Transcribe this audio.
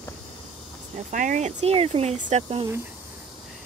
There's no fire ants here for me to step on.